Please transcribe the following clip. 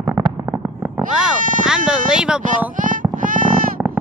Whoa, unbelievable.